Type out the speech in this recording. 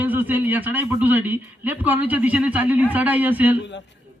असेल या चढाईपटूसाठी. लेफ्ट कॉर्नरच्या दिशेने चाललेली चढाई असेल.